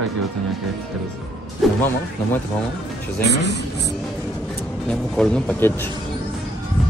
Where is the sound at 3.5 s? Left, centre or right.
Left.